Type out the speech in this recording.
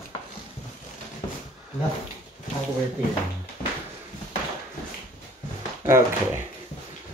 Left all the way at the end. Okay.